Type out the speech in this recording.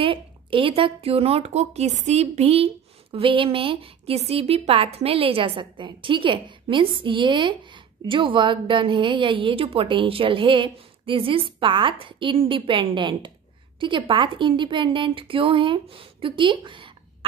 ए तक Q not को किसी भी वे में, किसी भी पाथ में ले जा सकते हैं, ठीक है। मीन्स ये जो वर्क डन है या ये जो पोटेंशियल है, this is path independent, ठीक है। पाथ इंडिपेंडेंट क्यों है? क्योंकि